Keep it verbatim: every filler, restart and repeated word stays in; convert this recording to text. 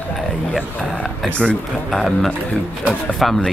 A, uh, a group um, who, a, a family.